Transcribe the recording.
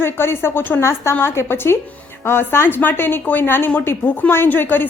કરી શકો છો નાસ્તામાં કે પછી સાંજ માટેની કોઈ નાની મોટી ભૂખમાં એન્જોય કરી.